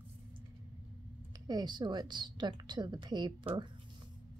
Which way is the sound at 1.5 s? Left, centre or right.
Centre.